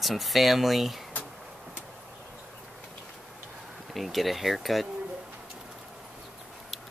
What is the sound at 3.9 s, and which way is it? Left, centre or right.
Speech, centre.